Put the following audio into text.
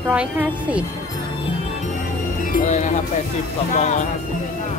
150 อะไรนะครับ80 2 กอง 150